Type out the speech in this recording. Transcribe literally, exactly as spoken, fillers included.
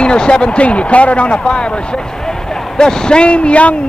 Or seventeen. He caught it on a five or six. The same young